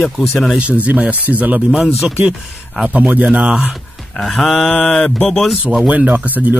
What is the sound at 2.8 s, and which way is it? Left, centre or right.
Speech, right.